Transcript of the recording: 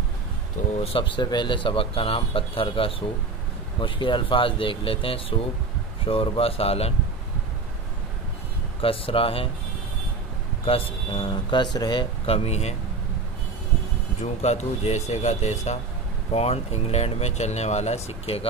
तो सबसे पहले सबक का नाम पत्थर का सूप। मुश्किल अल्फाज देख लेते हैं। सूप, शोरबा, सालन। कसरा है, कसर है, कमी है। जूँ का तू, जैसे का तैसा। पौंड इंग्लैंड में चलने वाला सिक्के का।